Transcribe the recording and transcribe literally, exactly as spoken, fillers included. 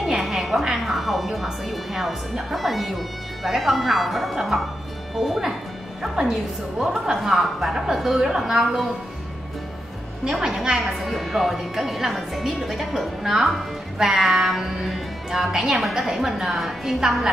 Nhà hàng quán ăn họ hầu như họ sử dụng hàu sữa Nhật rất là nhiều, và cái con hàu nó rất là mập ú nè, rất là nhiều sữa, rất là ngọt và rất là tươi, rất là ngon luôn. Nếu mà những ai mà sử dụng rồi thì có nghĩa là mình sẽ biết được cái chất lượng của nó, và cả nhà mình có thể mình yên tâm là.